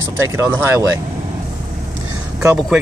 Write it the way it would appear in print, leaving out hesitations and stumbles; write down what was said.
We'll take it on the highway. Couple quick